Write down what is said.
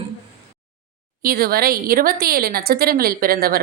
இதுவரை 27 நட்சத்திரங்களில் பிறந்தவர்.